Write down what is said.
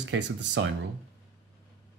Case of the sine rule.